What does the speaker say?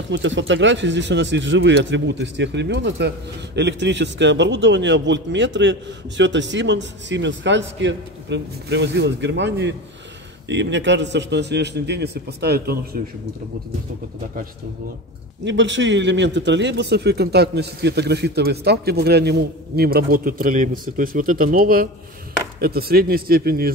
От фотографии здесь у нас есть живые атрибуты с тех времен. Это электрическое оборудование, вольтметры. Все это Siemens, Siemens Halske, привозилось из Германии. И мне кажется, что на сегодняшний день, если поставить, то оно все еще будет работать, настолько тогда качество было. Небольшие элементы троллейбусов и контактной сети, это графитовые вставки, благодаря ним работают троллейбусы. То есть вот это новое, это средней степени.